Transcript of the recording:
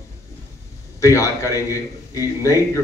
तैयार करेंगे। नई जो।